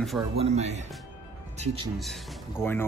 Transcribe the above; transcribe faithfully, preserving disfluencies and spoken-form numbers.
For one of my teachings going over.